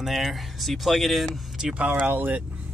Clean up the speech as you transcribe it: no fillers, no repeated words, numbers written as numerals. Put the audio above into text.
There. So you plug it in to your power outlet.